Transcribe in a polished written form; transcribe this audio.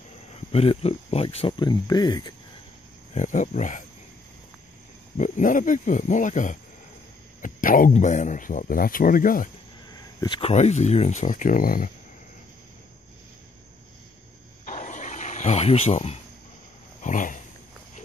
But it looked like something big and upright. But not a Bigfoot, more like a dog man or something. I swear to God. It's crazy here in South Carolina. Oh, here's something. Hold on.